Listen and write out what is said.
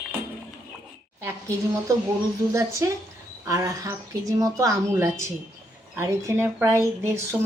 1 KG মতো গরুর দুধ আছে আর হাফ কেজি মতো আমুল আছে। আর এখানে প্রায় 150।